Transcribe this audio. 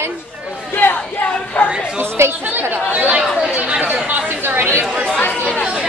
Yeah, perfect. His face is cut off. Like totally out of their costumes already, and we're still standing.